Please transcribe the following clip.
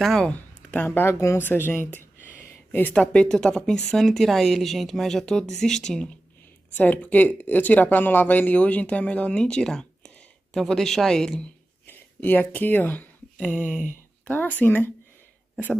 Tá, ó. Tá uma bagunça, gente. Esse tapete eu tava pensando em tirar ele, gente, mas já tô desistindo. Sério, porque eu tirar pra não lavar ele hoje, então é melhor nem tirar. Então, eu vou deixar ele. E aqui, ó, tá assim, né? Essa